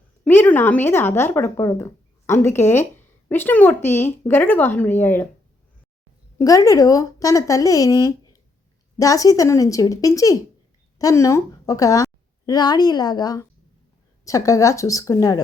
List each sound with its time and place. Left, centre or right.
0.3 s speech: centre
6.4 s speech: centre